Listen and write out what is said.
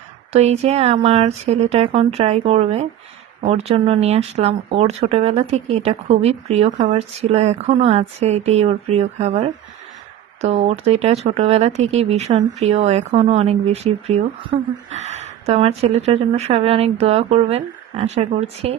তো এই যে আমার ছেলেটা এখন ট্রাই করবে, ওর জন্য নিয়ে আসলাম। ওর ছোটবেলা থেকে এটা খুবই প্রিয় খাবার ছিল, এখনও আছে, এটাই ওর প্রিয় খাবার। তো ওর তো এটা ছোটবেলা থেকেই ভীষণ প্রিয়, এখনও অনেক বেশি প্রিয়। তো আমার ছেলেটার জন্য সবাই অনেক দোয়া করবেন আশা করছি।